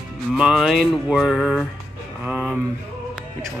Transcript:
Mine were, which one?